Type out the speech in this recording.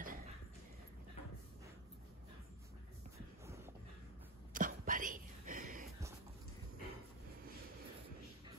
Oh, buddy.